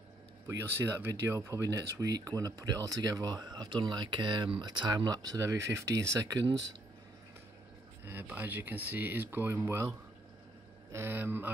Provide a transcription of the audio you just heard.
But you'll see that video probably next week when I put it all together. I've done like a time lapse of every 15 seconds. But as you can see, it is growing well. I